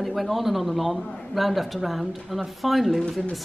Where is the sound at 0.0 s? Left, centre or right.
Centre.